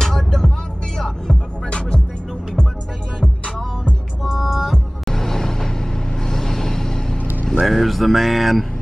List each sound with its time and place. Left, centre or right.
0.0 s music: centre
4.2 s music: centre
5.0 s vehicle: centre
7.6 s speech: centre